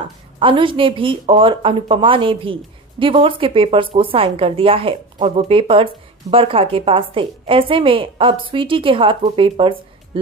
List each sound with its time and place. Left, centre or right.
0.4 s speech: centre